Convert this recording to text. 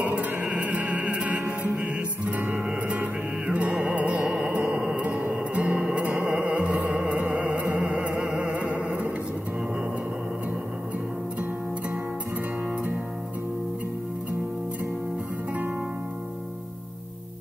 Nuit mystérieuse.